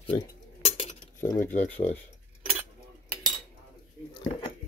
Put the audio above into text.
See? Same exact size.